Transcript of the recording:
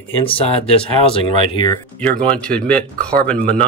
Inside this housing right here, you're going to emit carbon monoxide.